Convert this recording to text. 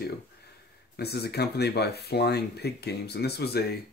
This is accompanied by Flying Pig Games, and this was a